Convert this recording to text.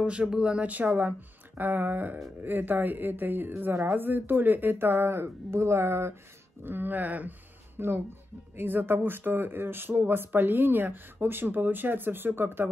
Уже было начало этой заразы, то ли это было, ну, из-за того, что шло воспаление. В общем, получается, все как-то.